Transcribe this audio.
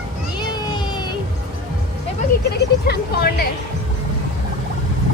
ये, हे बघ, इकडे किती छान पॉन्ड आहे.